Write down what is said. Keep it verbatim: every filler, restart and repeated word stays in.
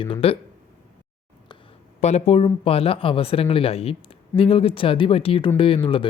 ചെയ്യുന്നുണ്ട്. പലപ്പോഴും പല അവസരങ്ങളിലായി നിങ്ങൾക്ക് ചതി പറ്റിയിട്ടുണ്ട് എന്നുള്ളത്.